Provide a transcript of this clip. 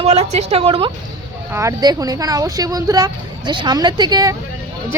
বলার চেষ্টা করব। আর দেখুন এখানে অবশ্যই বন্ধুরা যে সামনের থেকে যে।